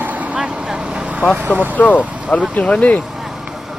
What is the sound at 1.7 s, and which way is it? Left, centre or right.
A man's voice, left.